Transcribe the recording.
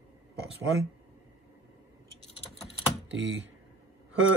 Boss 1. The hood.